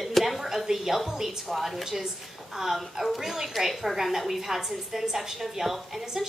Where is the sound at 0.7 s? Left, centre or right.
Centre.